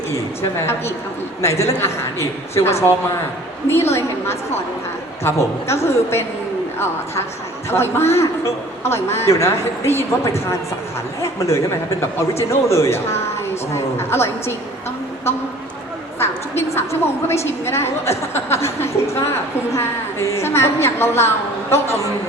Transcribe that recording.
อีกใช่ไหม เอาอีกเอาอีก ไหนจะเรื่องอาหารอีก เชื่อว่าชอบมาก นี่เลยเห็นมาสคอตค่ะ ครับผม ก็คือเป็นทาร์ตไข่อร่อยมาก อร่อยมาก เดี๋ยวนะ ได้ยินว่าไปทานสาขาแรกมาเลยใช่ไหมครับเป็นแบบ original เลยอ่ะ ใช่ใช่ค่ะ อร่อยจริงๆ ต้องบิน3 ชั่วโมงเพื่อไปชิมก็ได้ คุ้มค่า คุ้มค่า เออ ใช่ไหมอย่างเรา ต้องเอา